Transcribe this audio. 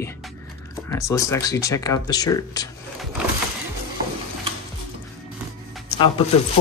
All right, so let's actually check out the shirt. I'll put the full